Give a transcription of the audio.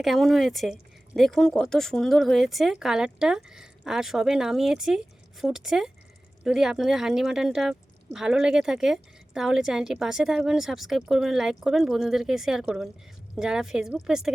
কেমন হয়েছে দেখুন, কত সুন্দর হয়েছে কালারটা। আর সবে নামিয়েছি, ফুটছে। যদি আপনাদের হান্ডি মাটনটা ভালো লেগে থাকে তাহলে চ্যানেলটি পাশে থাকবেন, সাবস্ক্রাইব করবেন, লাইক করবেন, বন্ধুদেরকে শেয়ার করবেন। যারা ফেসবুক পেজ থেকে।